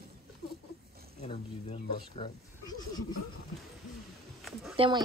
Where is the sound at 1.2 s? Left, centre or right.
Left.